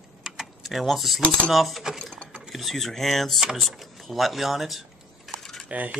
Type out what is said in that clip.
And once it's loose enough, you can just use your hands and just pull lightly on it. And